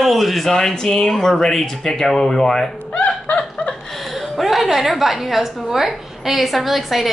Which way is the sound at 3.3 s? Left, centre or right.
Left.